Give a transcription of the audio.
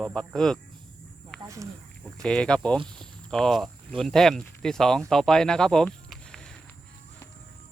บักเกิก โอเคครับผม ก็ลุ้นแต้มที่สองต่อไปนะครับผม